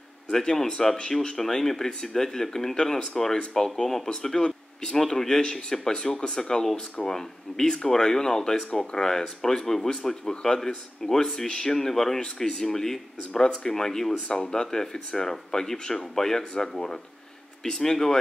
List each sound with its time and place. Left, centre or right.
0.3 s speech: left
4.4 s a sound: left
4.9 s speech: centre
11.4 s speech: left
14.2 s speech: left